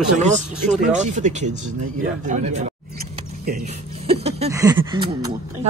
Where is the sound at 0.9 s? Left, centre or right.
Right.